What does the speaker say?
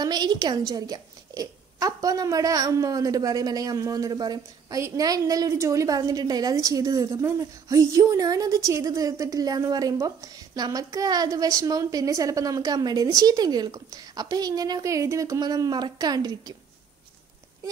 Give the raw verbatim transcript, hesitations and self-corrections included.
നമ്മൾ ഇരിക്കാമെന്ന് വിചാരിക്കാം. അപ്പോൾ നമ്മുടെ അമ്മ വന്നിട്ട് പറയും, അല്ലെങ്കിൽ അമ്മ വന്നിട്ട് പറയും, ഞാൻ ഇന്നലെ ഒരു ജോലി പറഞ്ഞിട്ടുണ്ടായില്ല, അത് ചെയ്ത് തീർത്തു. അപ്പോൾ നമ്മൾ അയ്യോ ഞാനത് ചെയ്ത് തീർത്തിട്ടില്ല എന്ന് പറയുമ്പോൾ നമുക്ക് അത് വിഷമവും, പിന്നെ ചിലപ്പോൾ നമുക്ക് അമ്മയുടെ നിന്ന് ചീത്തയും കേൾക്കും. അപ്പോൾ ഇങ്ങനെയൊക്കെ എഴുതി വെക്കുമ്പോൾ നമ്മൾ മറക്കാണ്ടിരിക്കും.